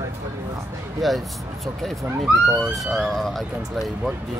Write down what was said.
Yeah, it's okay for me because I can play both.